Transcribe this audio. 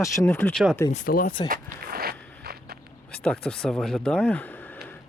Краще не включати інсталяцію. Ось так це все виглядає.